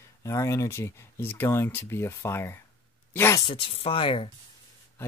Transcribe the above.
And our energy is going to be a fire. Yes, it's fire! I